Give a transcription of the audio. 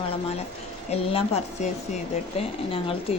വളമാല എല്ലാം പർച്ചേസ് ചെയ്തിട്ട് ഞങ്ങൾ.